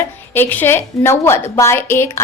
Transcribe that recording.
190/1.